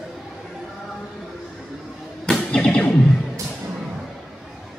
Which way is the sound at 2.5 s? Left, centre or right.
Left.